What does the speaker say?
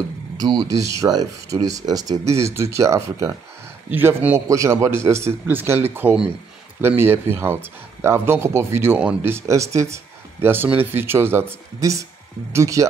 Do this drive to this estate. This is Dukia Africa. If you have more questions about this estate, please kindly call me. Let me help you out. I've done a couple of videos on this estate. There are so many features that this Dukia